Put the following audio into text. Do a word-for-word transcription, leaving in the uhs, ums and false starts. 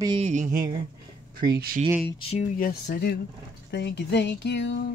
Being here. Appreciate you, yes I do. Thank you, thank you.